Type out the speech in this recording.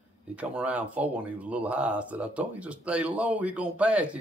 He come around four and he was a little high. I said, I told you to stay low, he gonna pass you.